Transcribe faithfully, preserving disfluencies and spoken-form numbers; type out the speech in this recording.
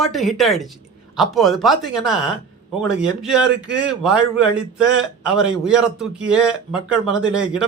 பாட்டு ஹிட் ஆயிடுச்சு. அப்போது அது பார்த்தீங்கன்னா உங்களுக்கு எம்ஜிஆருக்கு வாழ்வு அளித்த, அவரை உயர தூக்கிய, மக்கள் மனதிலே இடம்.